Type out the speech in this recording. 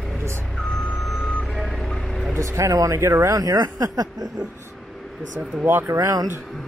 I just kind of want to get around here. Just have to walk around.